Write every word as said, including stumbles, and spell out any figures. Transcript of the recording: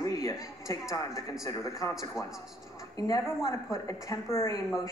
Media, take time to consider the consequences. You never want to put a temporary emotion.